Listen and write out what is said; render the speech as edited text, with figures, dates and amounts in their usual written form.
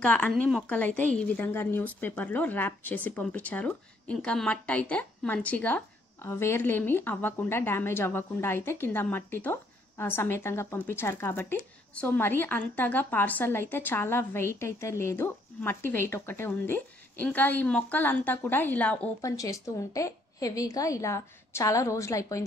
ఇంకా అన్ని మొక్కలు అయితే ఈ విధంగా న్యూస్ పేపర్లో ర్యాప్ చేసి పంపించారు. ఇంకా మట్టి అయితే మంచిగా వేర్లేమి అవ్వకుండా, డ్యామేజ్ అవ్వకుండా అయితే కింద మట్టితో సమేతంగా పంపించారు కాబట్టి సో మరీ అంతగా పార్సల్ అయితే చాలా వెయిట్ అయితే లేదు, మట్టి వెయిట్ ఒక్కటే ఉంది. ఇంకా ఈ మొక్కలంతా కూడా ఇలా ఓపెన్ చేస్తూ ఉంటే హెవీగా ఇలా చాలా రోజులు అయిపోయింది.